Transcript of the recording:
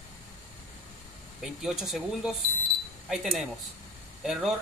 28 segundos. Ahí tenemos. Error.